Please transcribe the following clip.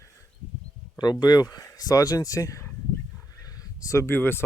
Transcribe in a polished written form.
Робив саджанці, собі.